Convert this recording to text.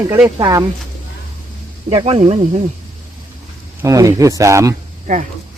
ก็เลข3อยากว่านี่มันนี่มันนี่ ทั้งหมดนี่คือสาม ค่ะ